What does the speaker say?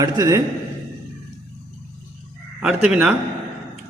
அடுத்த வினா.